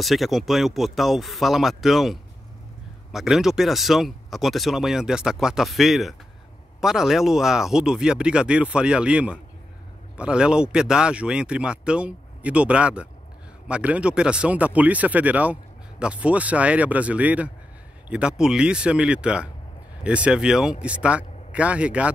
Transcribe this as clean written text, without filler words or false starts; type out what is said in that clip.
Você que acompanha o portal Fala Matão, uma grande operação aconteceu na manhã desta quarta-feira, paralelo à rodovia Brigadeiro Faria Lima, paralelo ao pedágio entre Matão e Dobrada. Uma grande operação da Polícia Federal, da Força Aérea Brasileira e da Polícia Militar. Esse avião está carregado.